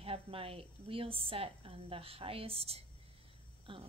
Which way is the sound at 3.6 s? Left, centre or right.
Right.